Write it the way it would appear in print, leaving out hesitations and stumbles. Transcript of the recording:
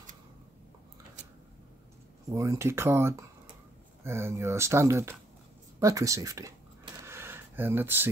Warranty card and your standard battery safety. And let's see.